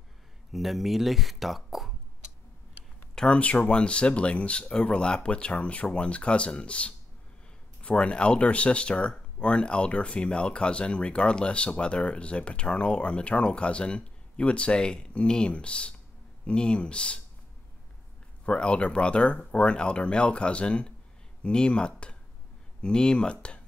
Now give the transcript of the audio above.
Nimilixtakw. Terms for one's siblings overlap with terms for one's cousins. For an elder sister or an elder female cousin, regardless of whether it is a paternal or maternal cousin, you would say nims, nims. For elder brother or an elder male cousin, nimat, nimat.